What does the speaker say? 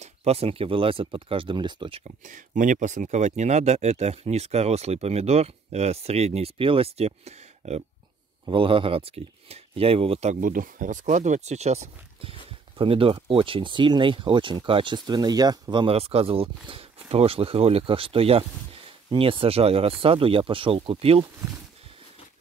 Пасынки вылазят под каждым листочком. Мне пасынковать не надо. Это низкорослый помидор средней спелости, волгоградский. Я его вот так буду раскладывать сейчас. Помидор очень сильный, очень качественный. Я вам рассказывал в прошлых роликах, что я не сажаю рассаду. Я пошел купил.